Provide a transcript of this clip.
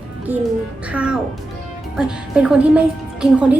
กินข้าว เอ้ยเป็นคนที่ไม่กินคนที่